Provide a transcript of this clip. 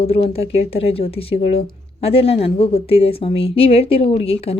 ಹೋದ್ರು ಅಂತ ಕೇಳ್ತಾರೆ ಜ್ಯೋತಿಷಿಗಳು. ಅದೆಲ್ಲ ನನಗೂ ಗೊತ್ತಿದೆ ಸ್ವಾಮಿ, ನೀವು ಹೇಳ್ತಿರೋ ಹುಡುಗಿ.